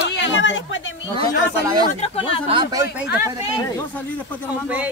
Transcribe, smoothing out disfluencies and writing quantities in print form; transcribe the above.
Ella va después de mí. Nosotros con la Nosotros con la Ah, Pey, Pey, después de Pey. Yo salí después de Armando.